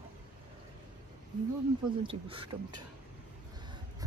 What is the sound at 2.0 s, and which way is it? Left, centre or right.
Speech, centre.